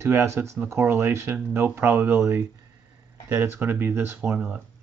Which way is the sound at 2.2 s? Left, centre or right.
Right.